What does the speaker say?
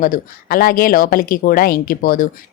అలాగే లోపలికి కూడా ఇంకిపోదు.